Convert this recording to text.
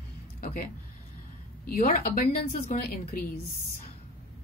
Okay. Your abundance is going to increase.